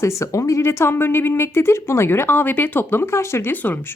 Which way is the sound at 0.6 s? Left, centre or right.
Left.